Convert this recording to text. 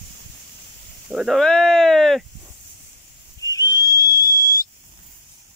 飛べ飛べ。